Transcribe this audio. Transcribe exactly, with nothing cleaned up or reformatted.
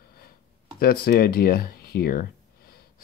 That's the idea here.